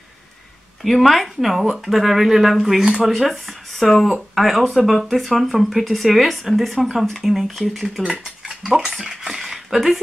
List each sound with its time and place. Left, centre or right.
0.8 s speech: centre
3.1 s speech: centre
9.0 s speech: centre
9.4 s a sound: centre